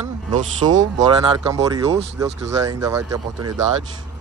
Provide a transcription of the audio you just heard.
No sul, Balneário Camboriú, se Deus quiser ainda vai ter oportunidade.